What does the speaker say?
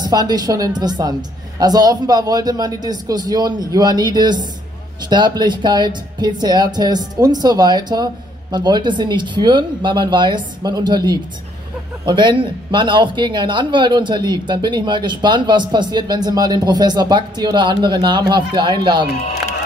Das fand ich schon interessant. Also offenbar wollte man die Diskussion Ioannidis, Sterblichkeit, PCR-Test und so weiter, man wollte sie nicht führen, weil man weiß, man unterliegt. Und wenn man auch gegen einen Anwalt unterliegt, dann bin ich mal gespannt, was passiert, wenn sie mal den Professor Bhakdi oder andere Namhafte einladen.